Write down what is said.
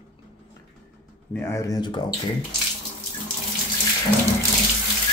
Ini airnya juga oke.